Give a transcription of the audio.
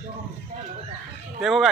देखो।